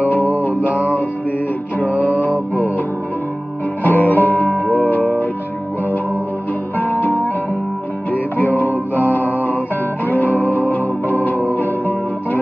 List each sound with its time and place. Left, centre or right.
0.4 s music: left
1.8 s music: left
3.8 s music: left
6.8 s music: left